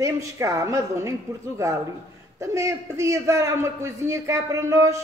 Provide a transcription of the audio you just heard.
Temos cá a Madonna em Portugal, também podia dar alguma coisinha cá para nós.